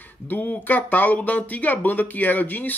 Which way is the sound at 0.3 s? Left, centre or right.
Left.